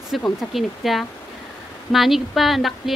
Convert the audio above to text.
Suk ong·chake nikja. Manigipa indakpile.